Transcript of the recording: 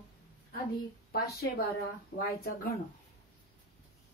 अधिक 512 वायचा घन.